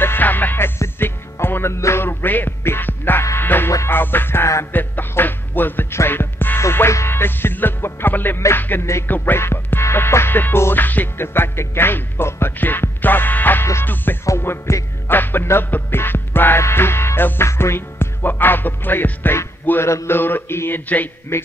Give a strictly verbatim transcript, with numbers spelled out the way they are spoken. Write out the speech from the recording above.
The time I had the dick on a little red bitch, not knowing all the time that the hoe was a traitor. The way that she looked would probably make a nigga rape her. But fuck that bullshit, cause I got game for a chick. Drop off the stupid hoe and pick up another bitch. Ride through Evergreen, where all the players stay, with a little E and J mixed.